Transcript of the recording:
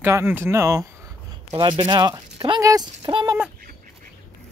Gotten to know while I've been out. Come on, guys. Come on, Mama.